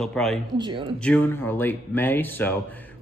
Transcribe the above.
Probably June or late May. So.